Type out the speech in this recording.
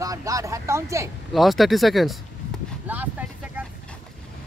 Guard, guard, head down చేయి. Last 30 seconds. Last 30 seconds.